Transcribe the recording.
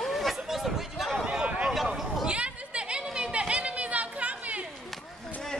You're supposed to win. You gotta pull. You gotta pull. Yes, it's the enemies. The enemies are coming.